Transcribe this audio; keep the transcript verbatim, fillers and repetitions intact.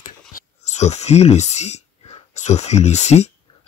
Sophie Lucie، Sophie Lucie.